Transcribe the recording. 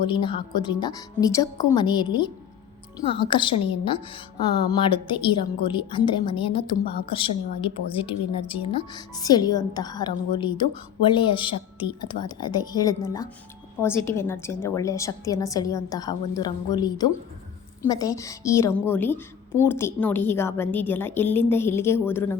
ರಂಗೋಲಿನ ಹಾಕೋದ್ರಿಂದ ನಿಜಕ್ಕೂ ಮನೆಯಲ್ಲಿ ಆಕರ್ಷಣೆಯನ್ನು ಮಾಡುತ್ತೆ ಈ ರಂಗೋಲಿ. ಅಂದರೆ ಮನೆಯನ್ನು ತುಂಬ ಆಕರ್ಷಣೀಯವಾಗಿ ಪಾಸಿಟಿವ್ ಎನರ್ಜಿಯನ್ನು ಸೆಳೆಯುವಂತಹ ರಂಗೋಲಿ ಇದು. ಒಳ್ಳೆಯ ಶಕ್ತಿ ಅಥವಾ ಅದೇ ಹೇಳಿದ್ನಲ್ಲ, ಪಾಸಿಟಿವ್ ಎನರ್ಜಿ ಅಂದರೆ ಒಳ್ಳೆಯ ಶಕ್ತಿಯನ್ನು ಸೆಳೆಯುವಂತಹ ಒಂದು ರಂಗೋಲಿ ಇದು. ಮತ್ತು ಈ ರಂಗೋಲಿ ಪೂರ್ತಿ ನೋಡಿ ಈಗ ಬಂದಿದೆಯಲ್ಲ, ಎಲ್ಲಿಂದ ಎಲ್ಲಿಗೆ ಹೋದರೂ.